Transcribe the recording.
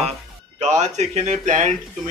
গাছ এখানে প্ল্যান্ট তুমি।